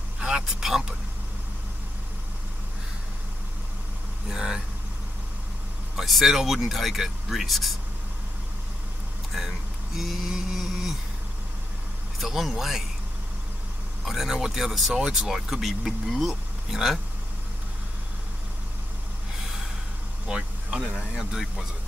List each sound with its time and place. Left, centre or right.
0.2 s vehicle: centre
4.3 s vehicle: centre
5.9 s speech: centre
9.9 s a sound: centre
12.2 s speech: centre
14.0 s speech: centre
20.2 s vehicle: centre
20.9 s a sound: centre